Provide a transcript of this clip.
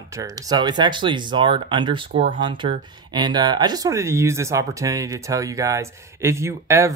So it's actually Zard underscore Hunter. And I just wanted to use this opportunity to tell you guys, if you ever